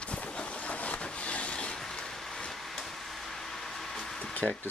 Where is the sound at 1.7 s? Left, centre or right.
Centre.